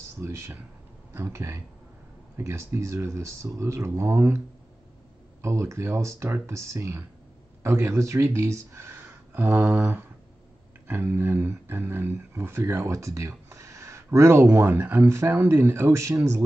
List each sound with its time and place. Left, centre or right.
0.2 s speech: right
5.4 s speech: right